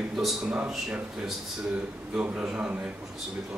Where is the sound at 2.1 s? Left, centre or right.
Centre.